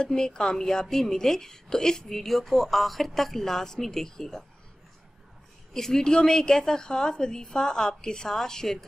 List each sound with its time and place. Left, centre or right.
0.0 s a woman's voice: centre
5.7 s a woman's voice: centre